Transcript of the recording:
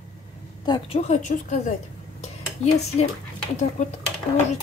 Так, что хочу сказать. Если вот так вот ложечкой.